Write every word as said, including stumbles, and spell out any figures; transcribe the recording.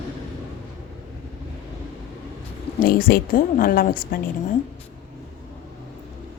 நெய் சேர்த்து நல்லா மிக்ஸ் பண்ணிடுங்க.